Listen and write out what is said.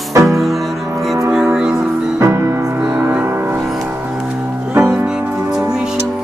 Don't let 'em hit me, raise it, stay with me. Looking intuition.